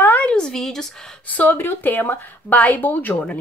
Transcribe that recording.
Vários vídeos sobre o tema Bible Journaling.